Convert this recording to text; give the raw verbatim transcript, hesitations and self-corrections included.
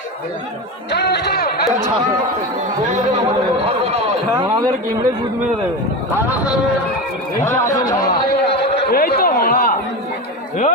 ঘোড়াদের কেমড়ে গুদ মেরে দেবে। এই তো আসল ঘোড়া, এই তো ঘোড়া।